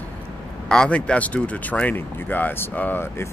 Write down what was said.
I think that's due to training, you guys. If